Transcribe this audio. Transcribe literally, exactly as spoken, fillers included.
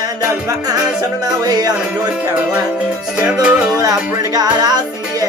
Down the line, my way on to North Carolina. Stand the road, I pray to God I see.